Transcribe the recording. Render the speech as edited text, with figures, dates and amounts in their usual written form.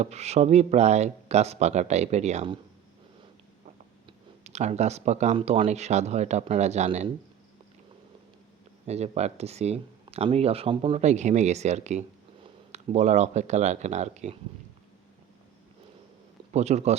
সবই প্রায় গাছ পাকা টাইপেরই আম। আর গাছ পাকা আম তো অনেক স্বাদ হয়, এটা আপনারা জানেন। এই যে পারতেছি, আমি সম্পূর্ণটাই ঘেমে গেছি আর কি, বলার অপেক্ষা রাখে না আর কি, প্রচুর কষ্ট।